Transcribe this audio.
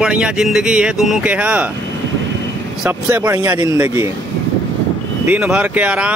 बढ़िया जिंदगी है दोनों के है, सबसे बढ़िया जिंदगी, दिन भर के आराम।